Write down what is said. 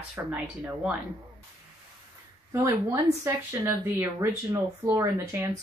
From 1901. Only one section of the original floor in the chancel.